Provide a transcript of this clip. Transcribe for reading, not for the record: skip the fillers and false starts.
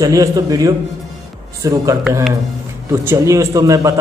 चलिए दोस्तों वीडियो शुरू करते हैं। तो चलिए दोस्तों मैं बता